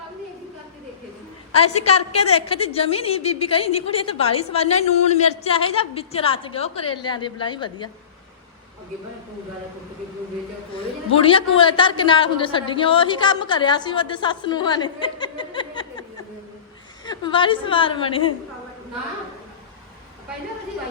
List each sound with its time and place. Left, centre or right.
1.8 s a woman's voice: centre
11.3 s a woman's voice: centre